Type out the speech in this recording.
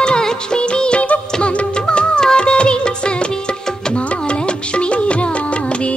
లక్ష్మి నీవు మమ్మాదరించవే మా లక్ష్మీ రావే.